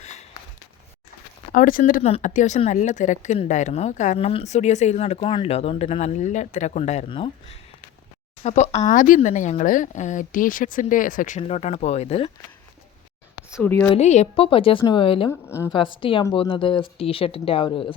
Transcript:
അവിടെ ചെന്നിട്ട് അത്യാവശ്യം നല്ല തിരക്കുണ്ടായിരുന്നു. കാരണം സ്റ്റുഡിയോ സെയിൽ നടക്കുവാണല്ലോ, അതുകൊണ്ട് തന്നെ നല്ല തിരക്കുണ്ടായിരുന്നു. അപ്പോൾ ആദ്യം തന്നെ ഞങ്ങൾ ടീഷർട്ട്സിന്റെ സെക്ഷനിലോട്ടാണ് പോയത്. സ്റ്റുഡിയോയിൽ എപ്പോൾ പർച്ചേസിന് പോയാലും ഫസ്റ്റ് ഞാൻ പോകുന്നത് ടീഷർട്ടിന്റെ ആ ഒരു